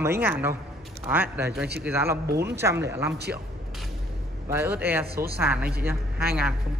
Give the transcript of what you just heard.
Mấy ngàn đâu. Đấy, để cho anh chị cái giá là 405 triệu. Vios E số sàn anh chị nhá, 2000.